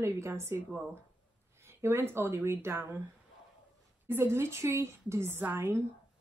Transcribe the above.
Know if you can see it well. It went all the way down. It's a glittery design.